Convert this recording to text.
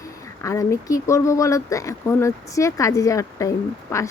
আর আমি কি করব বলো তো, এখন হচ্ছে কাজে যাওয়ার টাইম।